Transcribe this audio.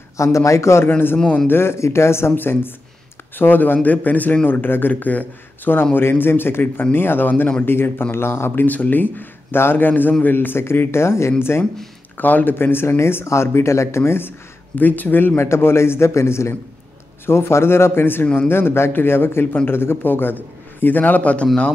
அந்த மைக்ரோ ஆர்கானிசமும் வந்து it has some sense. So அது வந்து பெனிசிலின் ஒரு ட்ரக் இருக்குது, ஸோ நம்ம ஒரு என்சைம் செக்ரேட் பண்ணி அதை வந்து நம்ம டீக்ரேட் பண்ணலாம் அப்படின்னு சொல்லி the organism will secrete a enzyme called penicillinase or beta lactamase which will metabolize the penicillin. So ஃபர்தராக பெனிசிலின் வந்து அந்த பாக்டீரியாவை கில் பண்ணுறதுக்கு போகாது. இதனால் பார்த்தோம்னா